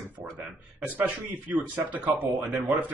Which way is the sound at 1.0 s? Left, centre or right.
Right.